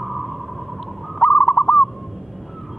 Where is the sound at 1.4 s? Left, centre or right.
Left.